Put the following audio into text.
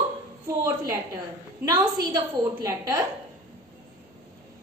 Fourth letter. Now see the fourth letter.